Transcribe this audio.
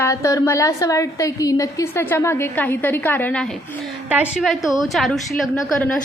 तर मला असं वाटतं की नक्कीच त्याच्या मागे काहीतरी कारण आहे. त्याशिवाय तो चारुशी लग्न करणं.